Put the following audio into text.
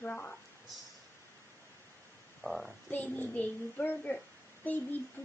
Rocks. Baby, baby burger. Baby.